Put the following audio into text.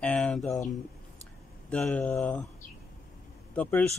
And the operation.